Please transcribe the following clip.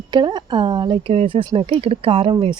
ఇక్కడ లైక్ వేసేసినాక ఇక్కడ కారం వేసి.